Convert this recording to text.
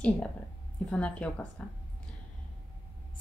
Dzień dobry, Iwona Fijałkowska.